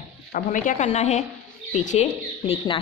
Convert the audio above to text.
अब हमें क्या करना है, पीछे लिखना।